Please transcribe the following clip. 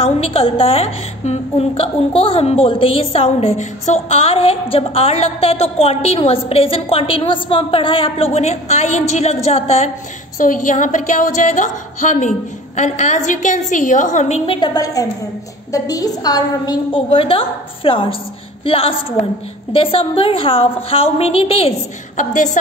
Sound निकलता है उनको हम बोलते हैं ये साउंड है। सो are है, जब are लगता है तो continuous, present continuous form पढ़ा है आप लोगों ने, ING लग जाता है। सो यहाँ पर क्या हो जाएगा, humming. And as you can see here, humming में डबल M है। The bees are humming over the flowers. Last one, December have how many days. अब